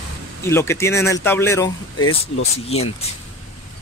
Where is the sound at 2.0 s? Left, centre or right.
Left.